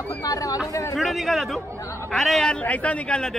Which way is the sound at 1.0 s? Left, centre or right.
Centre.